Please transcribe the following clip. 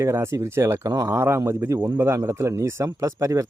ராசி விருச்சிக லக்கணம், 6ஆம் அதிபதி 9ஆம் இடத்துல நீசம் ப்ளஸ் பரிவர்த்தனை.